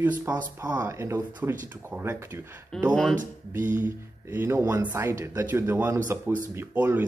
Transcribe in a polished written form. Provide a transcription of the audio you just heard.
Your spouse power and authority to correct you. Don't be, one-sided, that you're the one who's supposed to be always.